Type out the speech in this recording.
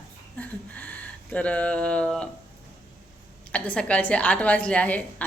तर आता सकाळचे 8 वाजले आहे.